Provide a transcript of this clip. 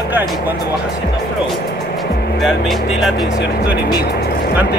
Calle, cuando vas haciendo flow, realmente la tensión es tu enemigo. Antes